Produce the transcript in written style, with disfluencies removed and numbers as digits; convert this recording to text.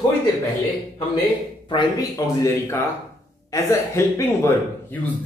थोड़ी देर पहले हमने प्राइमरी ऑक्सिलरी का as a helping verb use.